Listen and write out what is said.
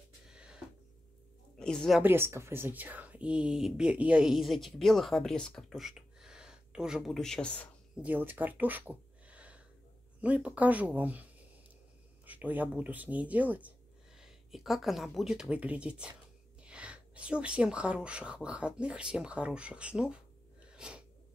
Из обрезков из этих. И из этих белых обрезков то, что тоже буду сейчас делать картошку. Ну и покажу вам, что я буду с ней делать и как она будет выглядеть. Все, всем хороших выходных, всем хороших снов.